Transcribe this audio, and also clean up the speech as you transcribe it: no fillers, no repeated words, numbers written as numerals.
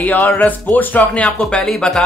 और sports talk ने आपको पहले ही बता